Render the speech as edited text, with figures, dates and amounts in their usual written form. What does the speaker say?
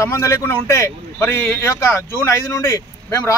సంబంధం లేకుండా ఉంటే మరి ఈ యొక్క జూన్ 5 నుండి మేము.